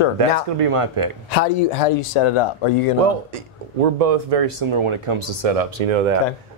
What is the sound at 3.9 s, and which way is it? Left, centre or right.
Speech, right.